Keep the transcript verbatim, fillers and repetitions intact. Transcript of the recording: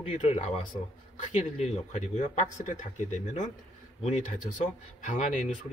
소리를 나와서 크게 들리는 역할이고요. 박스를 닫게 되면은 문이 닫혀서 방 안에 있는 소리.